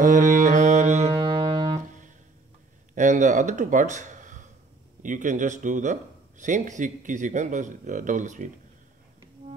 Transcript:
Hare Hare. And the other two parts, you can just do the same key sequence but double the speed.